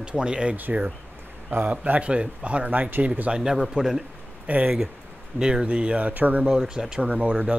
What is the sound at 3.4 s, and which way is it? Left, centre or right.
Speech, centre.